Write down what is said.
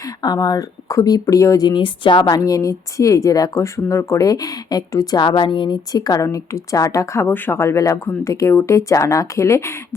আমার খুবই প্রিয় জিনিস চা বানিয়ে নিচ্ছি। এই যে দেখো সুন্দর করে একটু চা বানিয়ে নিচ্ছি, কারণ একটু চাটা খাবো সকালবেলা ঘুম থেকে উঠে, চা না খেলে।